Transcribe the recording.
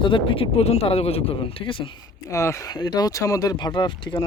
যাদের পিকেট প্রয়োজন তারা যোগাযোগ করবেন, ঠিক আছে। আর এটা হচ্ছে আমাদের ভাটার ঠিকানা।